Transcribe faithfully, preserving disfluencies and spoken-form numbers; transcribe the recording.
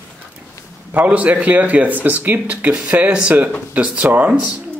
Paulus erklärt jetzt, es gibt Gefäße des Zorns.